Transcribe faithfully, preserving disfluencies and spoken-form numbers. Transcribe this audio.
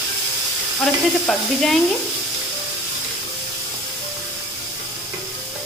और अच्छे से पक भी जाएंगे।